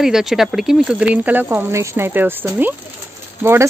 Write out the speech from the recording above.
ఇది వచ్చేటప్పటికి మీకు green colour combination అయితే వస్తుంది. బోర్డర్.